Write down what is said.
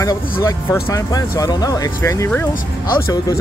I know what this is like first time playing, so I don't know. Expand the reels. Oh, so it goes.